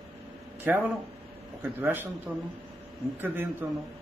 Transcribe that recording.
కేవలం ఒక ద్వేషంతోనూ ఇంకా దేనితోనూ.